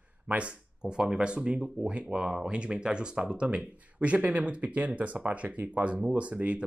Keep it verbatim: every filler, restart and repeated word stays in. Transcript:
Mas conforme vai subindo, o rendimento é ajustado também. O I G P M é muito pequeno, então essa parte aqui quase nula, C D I.